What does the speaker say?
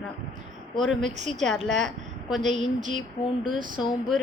ஒரு மிக்சி ஜாரில் கொஞ்சம் இஞ்சி, பூண்டு, சோம்பு.